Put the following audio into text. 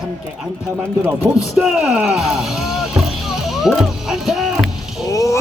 함께 안타 만들어 봅시다. 오, 안타!